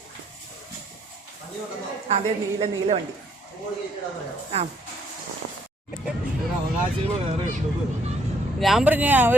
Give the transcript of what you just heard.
അതെ, നീല നീല വണ്ടി. ആ, ഞാൻ പറഞ്ഞ.